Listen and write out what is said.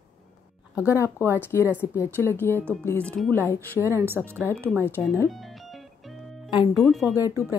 अगर आपको आज की ये रेसिपी अच्छी लगी है तो please do like, share and subscribe to my channel and don't forget to press।